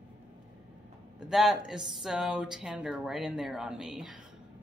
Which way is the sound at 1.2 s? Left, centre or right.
Centre.